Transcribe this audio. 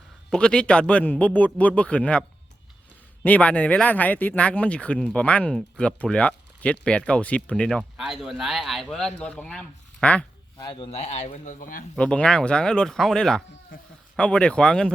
ปกติจอดเบิ้ลบ่บูดบูดบ่ขึ้นนะครับ นี่บาดในเวลาไถติดหนักมันสิขึ้นประมาณเกือบพุ่นแล้ว7 8 9 10พุ่นเด้เนาะ อายโดนหลายอายเพิ่นรถบ่งาม ฮะ อายโดนหลายอายเพิ่นรถบ่งาม รถบ่งามว่าซั่นรถเฮาได้ล่ะเฮาบ่ได้ขอเงิน